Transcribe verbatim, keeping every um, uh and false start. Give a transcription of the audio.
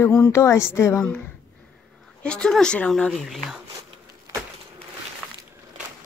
Preguntó a Esteban: ¿Esto no será una Biblia?